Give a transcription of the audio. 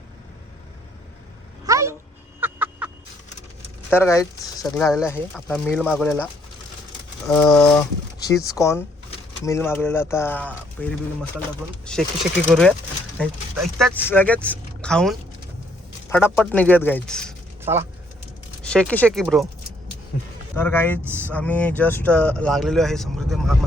तर गाईज, सगळे आलेले आहे. आपला मील मागवलेला, cheese corn meal मागवलेला. आता पेरी पेरी मसाला टाकून शेकी शेकी करूयात आणि इथंच लगेच खाऊन फटाफट निघूयात गाईज. चला, शेकी शेकी ब्रो. तर गाईज, आम्ही जस्ट लागलेलो आहे समृद्धी.